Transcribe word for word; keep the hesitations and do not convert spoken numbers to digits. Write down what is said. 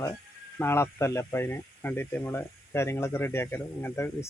നാളെ അത്തല്ലേ, അപ്പം അതിന് വേണ്ടിയിട്ട് നമ്മൾ കാര്യങ്ങളൊക്കെ റെഡിയാക്കലും അങ്ങനത്തെ.